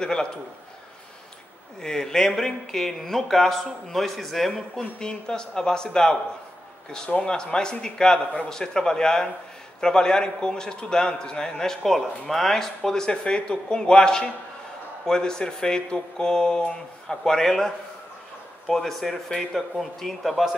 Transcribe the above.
De velatura. Lembrem que, no caso, nós fizemos com tintas à base d'água, que são as mais indicadas para vocês trabalharem com os estudantes, né, na escola. Mas pode ser feito com guache, pode ser feito com aquarela, pode ser feita com tinta à base.